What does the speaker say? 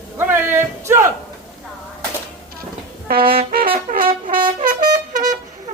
Come?